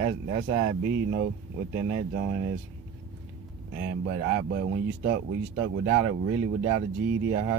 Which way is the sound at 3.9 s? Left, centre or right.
Right.